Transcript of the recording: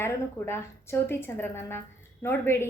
ಯಾರೂ ಕೂಡ ಚೌತಿ ಚಂದ್ರನನ್ನು ನೋಡಬೇಡಿ.